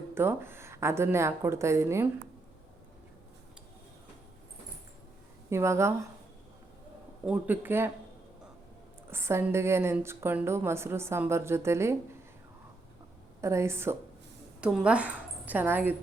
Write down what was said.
ಇತ್ತು, ಅದನ್ನೇ ಹಾಕ್ಕೊಡ್ತಾಯಿದ್ದೀನಿ. ಇವಾಗ ಊಟಕ್ಕೆ ಸಂಡಿಗೆ ನೆಂಚ್ಕೊಂಡು ಮೊಸರು ಸಾಂಬಾರು ಜೊತೇಲಿ ರೈಸು ತುಂಬ ಚೆನ್ನಾಗಿತ್ತು.